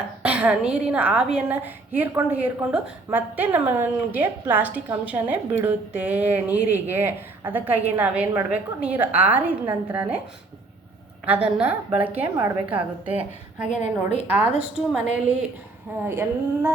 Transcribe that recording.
ನೀರಿನ ಆವಿಯನ್ನು ಹೀರ್ಕೊಂಡು ಹೀರ್ಕೊಂಡು ಮತ್ತೆ ನಮಗೆ ಪ್ಲಾಸ್ಟಿಕ್ ಅಂಶನೇ ಬಿಡುತ್ತೆ ನೀರಿಗೆ. ಅದಕ್ಕಾಗಿ ನಾವೇನು ಮಾಡಬೇಕು, ನೀರು ಆರಿದ ನಂತರನೇ ಅದನ್ನು ಬಳಕೆ ಮಾಡಬೇಕಾಗುತ್ತೆ. ಹಾಗೆಯೇ ನೋಡಿ, ಆದಷ್ಟು ಮನೆಯಲ್ಲಿ ಎಲ್ಲ.